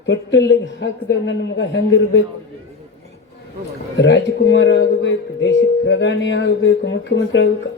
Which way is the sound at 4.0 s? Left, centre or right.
Left.